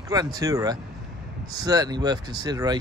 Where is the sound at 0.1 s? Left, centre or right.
Centre.